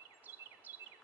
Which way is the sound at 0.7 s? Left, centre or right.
Right.